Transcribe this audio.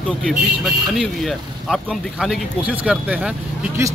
के बीच में ठनी हुई है। आपको हम दिखाने की कोशिश करते हैं कि किस।